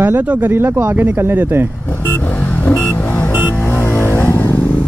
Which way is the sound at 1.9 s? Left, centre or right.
Left.